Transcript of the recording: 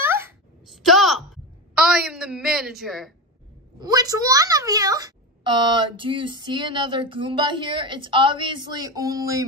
Stop! I am the manager. Which one of you? Do you see another Goomba here? It's obviously only